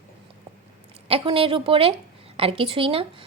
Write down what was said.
এখন এর উপরে আর কিছুই না।